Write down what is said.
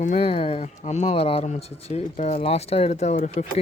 அம்மா வர ஆரம்பிச்சிச்சு. இப்போ லாஸ்ட்டாக எடுத்த ஒரு 15.